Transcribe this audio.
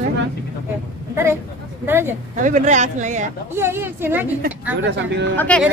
Oke, bentar ya, bentar aja. Tapi bener ya asli ya. Iya, sini lagi. Ya udah sambil. Oke.